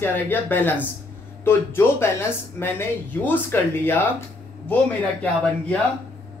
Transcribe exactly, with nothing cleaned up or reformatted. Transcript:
क्या रह गया? बैलेंस। तो जो बैलेंस मैंने यूज कर लिया वो मेरा क्या बन गया?